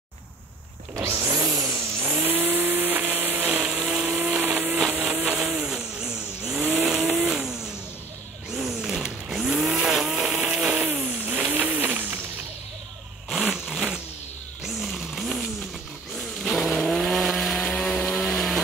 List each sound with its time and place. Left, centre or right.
1.1 s vehicle: right
2.1 s vehicle: right
3.6 s vehicle: right
4.9 s vehicle: right
5.4 s vehicle: centre
6.6 s vehicle: right
6.9 s vehicle: centre
9.8 s vehicle: centre
10.1 s vehicle: right
13.4 s zipper: centre
14.6 s vehicle: centre
17.8 s chainsaw: centre